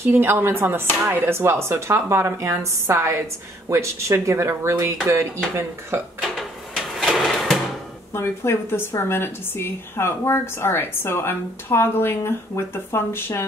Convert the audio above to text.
Heating elements on the side as well. So top, bottom, and sides, which should give it a really good even cook. Let me play with this for a minute to see how it works. All right, so I'm toggling with the function.